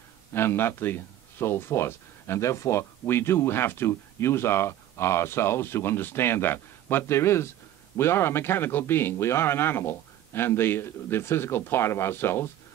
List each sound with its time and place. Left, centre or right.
0.3 s speech: left